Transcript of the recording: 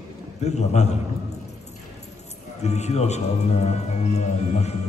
Ver la madre, ¿no? Dirigidos a una imagen.